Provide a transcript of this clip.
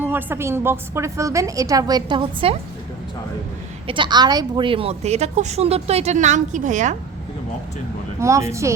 হোয়াটসঅ্যাপে ইনবক্স করে ফেলবেন। এটার ওয়েটটা হচ্ছে এটা হচ্ছে 2.5 ভরি। এটা 2.5 ভরির মধ্যে। এটা খুব সুন্দর। তো এটার নাম কি ভাইয়া? এটাকে মপ চেন বলে। Mop chain.